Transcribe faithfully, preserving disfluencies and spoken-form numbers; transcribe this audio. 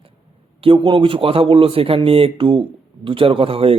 কেউ কোনো কিছু কথা বললো, সেখান নিয়ে একটু দু চার কথা হয়ে।